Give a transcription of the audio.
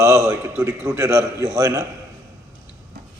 দেওয়া হয়, কিন্তু রিক্রুটের আর ইয়ে হয় না।